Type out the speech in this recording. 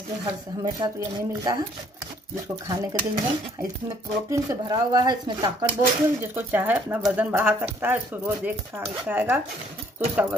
हर हमेशा तो ये नहीं मिलता है, जिसको खाने के दिल है। इसमें प्रोटीन से भरा हुआ है, इसमें ताकत बहुत है। जिसको चाहे अपना वजन बढ़ा सकता है। इसको रोज एक खाएगा तो उसका।